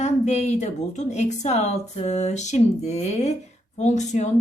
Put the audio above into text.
B'yi de buldun. Eksi 6. Şimdi fonksiyon.